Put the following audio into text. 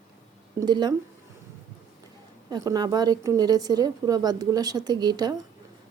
দিলাম। এখন আবার একটু নেড়ে চেড়ে পুরো ভাতগুলোর সাথে ঘিটা।